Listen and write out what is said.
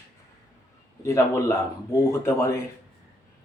যেটা বললাম, বউ হতে পারে।